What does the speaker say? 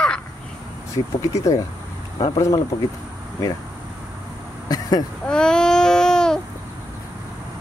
Sí, poquitito, mira. Ah, préstamelo poquito. Mira.